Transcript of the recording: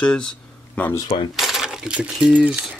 No, I'm just playing. Get the keys.